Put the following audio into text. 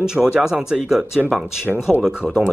球加上这一个肩膀前后的可动的。